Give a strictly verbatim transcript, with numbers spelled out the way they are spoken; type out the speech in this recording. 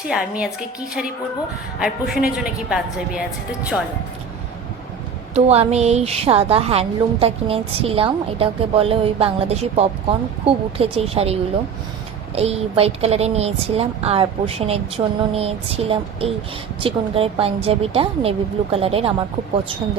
আমি আজকে কি শাড়ি পরবো আর পোষণের জন্য কি পাঞ্জাবি আছে, তো চলো। তো আমি এই সাদা হ্যান্ডলুমটা কিনেছিলাম, এটাকে বলে ওই বাংলাদেশি পপকর্ন, খুব উঠেছে এই শাড়িগুলো। এই হোয়াইট কালারে নিয়েছিলাম। আর পোষণের জন্য নিয়েছিলাম এই চিকনকারি পাঞ্জাবিটা, নেভি ব্লু কালারের, আমার খুব পছন্দ।